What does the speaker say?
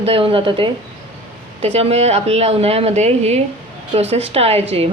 येऊन जातं ते. त्याच्यामुळे आपल्याला उन्हाळ्यामध्ये ही प्रोसेस टाळायची.